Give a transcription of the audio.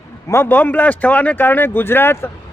માં bomb blast થવાને કારણે ગુજરાત.